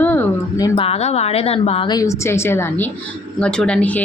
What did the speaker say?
నేను బాగా వాడేదాన్ని, బాగా యూజ్ చేసేదాన్ని. ఇంకా చూడండి.